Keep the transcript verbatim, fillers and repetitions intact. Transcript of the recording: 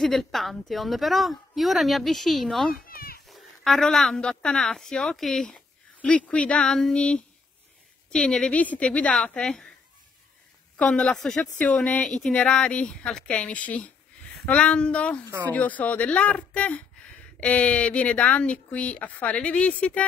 Del Pantheon, però io ora mi avvicino a Rolando Attanasio, che lui qui da anni tiene le visite guidate con l'associazione Itinerari Alchemici. Rolando, Ciao. Studioso dell'arte, e viene da anni qui a fare le visite.